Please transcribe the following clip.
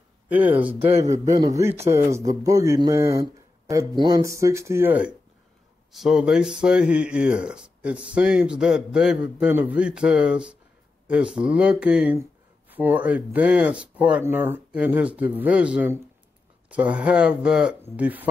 Is David Benavidez the boogeyman at 168? So they say he is. It seems that David Benavidez is looking for a dance partner in his division to have that